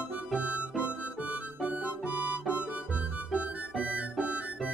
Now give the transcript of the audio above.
(no speech)